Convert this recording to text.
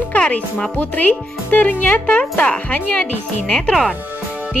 Karisma Putri ternyata tak hanya di sinetron.